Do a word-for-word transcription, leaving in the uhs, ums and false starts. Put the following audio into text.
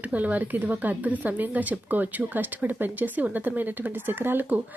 వారికి ఇది ఒక అద్భుత సమయంగా చెప్పుకోవచ్చు. కష్టపడి పనిచేసి ఉన్నతమైనటువంటి శిఖరాలకు.